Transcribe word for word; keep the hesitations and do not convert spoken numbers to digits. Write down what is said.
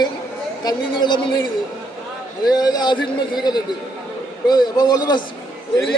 കണ്ണിന്ന് വെള്ളം വന്നിരുന്നു. അത് ആ സിനിമ കണ്ടിട്ട്. അപ്പോൾ all the best.